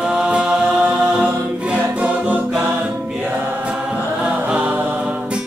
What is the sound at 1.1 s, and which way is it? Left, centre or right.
Choir, centre.